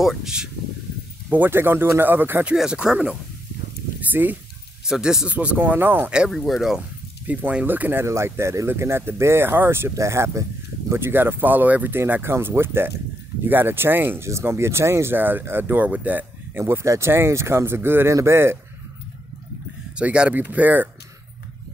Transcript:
Torch. But what they gonna do in the other country as a criminal? See? So this is what's going on everywhere though. People ain't looking at it like that. They looking at the bad hardship that happened, but you got to follow everything that comes with that. You got to change. There's going to be a change that door with that. And with that change comes the good and the bad. So you got to be prepared.